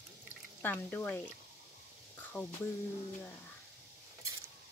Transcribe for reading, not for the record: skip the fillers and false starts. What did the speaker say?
ตามด้วยข้าวเบือ